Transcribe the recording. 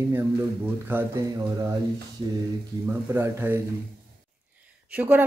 में हम लोग बहुत खाते हैं और आज कीमा पराठा है जी। शुक्र।